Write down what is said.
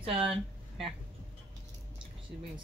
Son, here. She's being.